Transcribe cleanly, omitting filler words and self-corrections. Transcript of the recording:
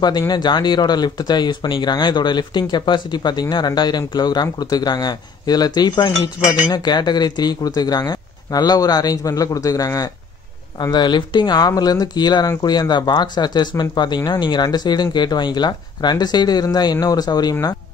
பார்த்தீங்கன்னா ஜாண்டியரோட லிஃப்ட் தான் யூஸ் பண்ணிக்கிறாங்க. இதோட லிஃப்டிங் கெப்பாசிட்டி பார்த்தீங்கன்னா 2000 கிலோகிராம் கொடுத்துக்கிறாங்க. இதில் 3 பாயிண்ட் ஹிச் பார்த்தீங்கன்னா கேட்டகரி 3 கொடுத்துக்கிறாங்க. நல்ல ஒரு அரேஞ்ச்மெண்ட்டில் கொடுத்துக்கிறாங்க. அந்த லிஃப்டிங் ஆர்ம்லேருந்து கீழே இறங்கக்கூடிய அந்த பாக்ஸ் அட்ஜஸ்ட்மெண்ட் பார்த்தீங்கன்னா நீங்கள் ரெண்டு சைடும் கேட்டு வாங்கிக்கலாம். ரெண்டு சைடு இருந்தால் என்ன ஒரு சௌகரியம்னா